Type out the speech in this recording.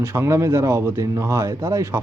সংগ্রামে যারা অবতীর্ণ হয় তারাই।